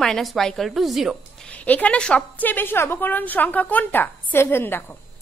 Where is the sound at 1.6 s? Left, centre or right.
Left.